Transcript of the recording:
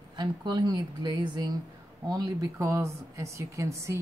I'm calling it glazing only because, as you can see,